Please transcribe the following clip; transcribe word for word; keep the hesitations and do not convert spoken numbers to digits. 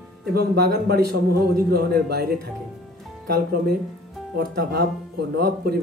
এবং বাগানবাড়ি সমূহ অধিগ্রহণের বাইরে থাকে। কালক্রমে অর্থাভাব ও নবাব পরিবার।